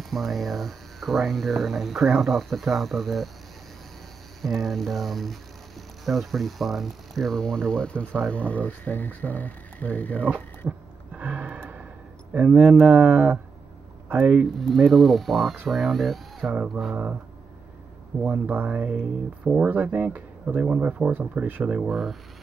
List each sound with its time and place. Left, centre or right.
0.0 s speech: centre
4.4 s speech: centre; by 10.2 s left
10.6 s speech: right
11.1 s a sound: right
12.4 s speech: right
14.8 s speech: centre
16.9 s speech: right
18.2 s speech: right
21.8 s speech: centre